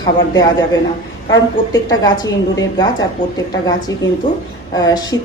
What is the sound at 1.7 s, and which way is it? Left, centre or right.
A woman's voice, centre.